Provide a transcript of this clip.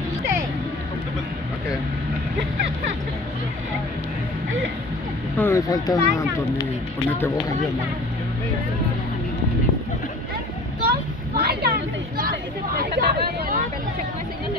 Okay. No me falta Anthony, ponete vos allá, ¿no?